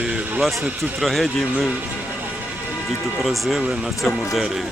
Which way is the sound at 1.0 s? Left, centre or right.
Centre.